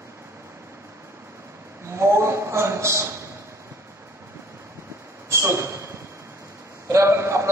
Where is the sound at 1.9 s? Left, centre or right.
Right.